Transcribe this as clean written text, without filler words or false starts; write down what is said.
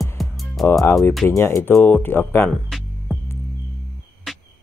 AWB nya itu di off kan.